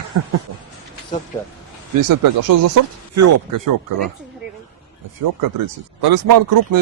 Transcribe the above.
55. 55. А що за сорт? Ефіопка, Ефіопка, да. 30 гривень. Ефіопка 30. Талісман крупний.